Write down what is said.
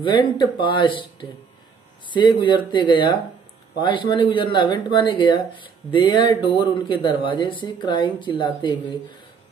Went past से गुजरते गया, पास्ट माने गुजरना, वेंट माने गया, their door उनके दरवाजे से, क्राइंग चिल्लाते हुए।